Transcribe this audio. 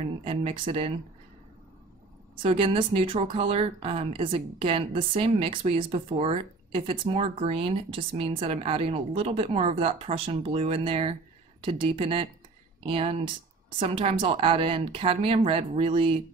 and mix it in. So again, this neutral color is again the same mix we used before. If it's more green, it just means that I'm adding a little bit more of that Prussian blue in there to deepen it. And sometimes I'll add in cadmium red, really